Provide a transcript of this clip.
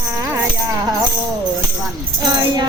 આવો. અહીંયા.